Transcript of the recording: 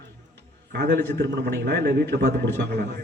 காதலிச்சு திருமணம் பண்ணீங்களா இல்லை வீட்டில் பார்த்து முடிச்சாங்களா?